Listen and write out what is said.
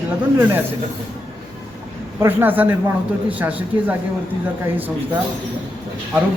तो निर्णय असेल. प्रश्न असा निर्माण होतो की शासकीय जागेवरती जर काही संस्था आरोग्य